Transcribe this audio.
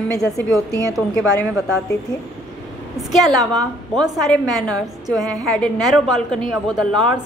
में जैसे भी होती हैं तो उनके बारे में बताते थे। इसके अलावा बहुत सारे मैनर्स जो हैं had a narrow balcony above the large।